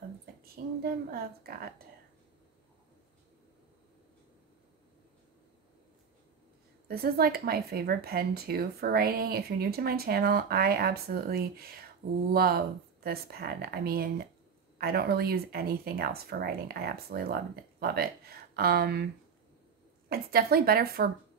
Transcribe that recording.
Of the kingdom of God. This is like my favorite pen too for writing. If you're new to my channel, I absolutely love this pen. I mean, I don't really use anything else for writing. I absolutely love it. Love it. It's definitely better for